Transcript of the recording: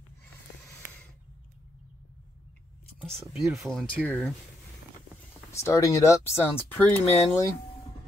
That's a beautiful interior. Starting it up sounds pretty manly.